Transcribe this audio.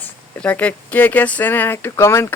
এটাকে কে কে চেনেন একটু কমেন্ট।